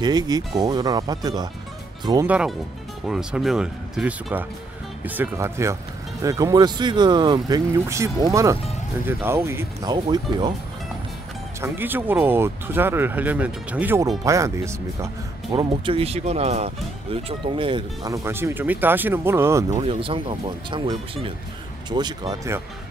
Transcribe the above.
계획이 있고 이런 아파트가 들어온다라고 오늘 설명을 드릴 수가 있을 것 같아요. 네, 건물의 수익은 165만원 현재 나오고 있고요. 장기적으로 투자를 하려면 좀 장기적으로 봐야 안 되겠습니까? 그런 목적이시거나 이쪽 동네에 나는 관심이 좀 있다 하시는 분은 오늘 영상도 한번 참고해 보시면 좋으실 것 같아요.